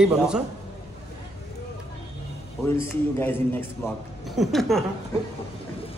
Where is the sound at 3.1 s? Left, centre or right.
Centre.